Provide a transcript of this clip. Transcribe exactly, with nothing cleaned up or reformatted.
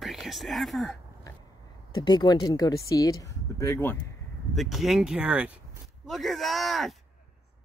Biggest ever. The big one didn't go to seed. The big one. The king carrot. Look at that!